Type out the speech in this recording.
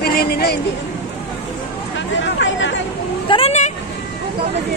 Pili nila, hindi. Tara na!